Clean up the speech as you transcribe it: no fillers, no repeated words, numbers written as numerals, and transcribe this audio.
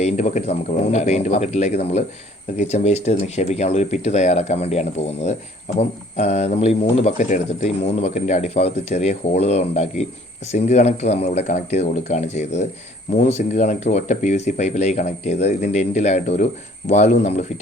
Paint bucket നമുക്ക് 3 paint ബക്കറ്റിലേക്ക് നമ്മൾ kitchen waste നിക്ഷേപിക്കാനുള്ളൊരു pit തയ്യാറാക്കാൻ വേണ്ടിയാണ് പോകുന്നത്. അപ്പം നമ്മൾ ഈ 3 ബക്കറ്റ് എടുത്തിട്ട് ഈ 3 ബക്കറ്റിന്റെ അടിഭാഗത്ത് ചെറിയ ഹോളുകൾ ഉണ്ടാക്കി സിങ്ക് കണക്ടർ നമ്മളിവിടെ കണക്ട് ചെയ്ത് കൊടുക്കുകയാണ് ചെയ്തത്. 3 സിങ്ക് കണക്ടർ ഒറ്റ PVC പൈപ്പിലേക്ക് കണക്ട് ചെയ്ത് ഇതിന്റെ എൻഡിലായിട്ടൊരു വാൽവും നമ്മൾ ഫിറ്റ്.